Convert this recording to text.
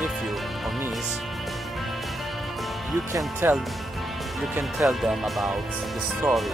Nephew or niece, you can tell them about the story.